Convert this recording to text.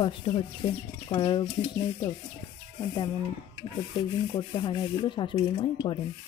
কষ্ট হচ্ছে, করার অভ্যেস নেই তো, তেমন প্রত্যেক দিন করতে হয় না, এগুলো শাশুড়ি মাই করেন।